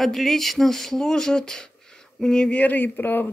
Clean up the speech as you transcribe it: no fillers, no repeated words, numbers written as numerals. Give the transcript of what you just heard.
Отлично служат мне верой и правдой.